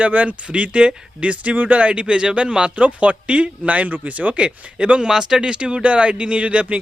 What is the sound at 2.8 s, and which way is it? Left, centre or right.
Speech, right.